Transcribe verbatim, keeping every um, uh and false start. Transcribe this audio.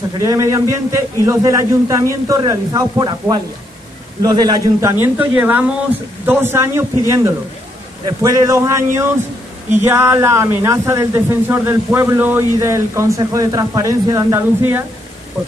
Consejería de Medio Ambiente y los del Ayuntamiento realizados por Aqualia. Los del Ayuntamiento llevamos dos años pidiéndolo. Después de dos años y ya la amenaza del Defensor del Pueblo y del Consejo de Transparencia de Andalucía, pues.